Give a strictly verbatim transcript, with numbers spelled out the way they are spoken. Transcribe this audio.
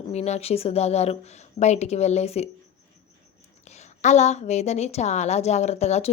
మీనాక్షి సుధా గారు బయటికి వెళ్ళేసి. అలా వేదని చాలా జాగ్రత్తగా చూ.